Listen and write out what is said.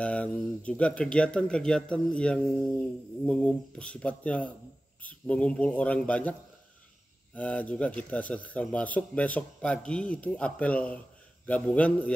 Dan juga kegiatan-kegiatan yang sifatnya mengumpul orang banyak juga kita termasuk besok pagi itu apel gabungan.